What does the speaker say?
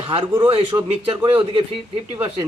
হাড়গুঁড়ো এইসব মিক্সচার করে ওদিকে 50%।